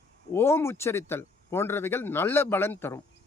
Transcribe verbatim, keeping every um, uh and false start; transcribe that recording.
ஓம் உச்சரித்தல் போன்றவைகள் நல்ல பலன் தரும்.